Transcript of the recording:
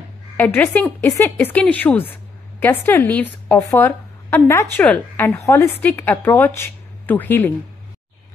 Addressing skin issues, castor leaves offer a natural and holistic approach to healing.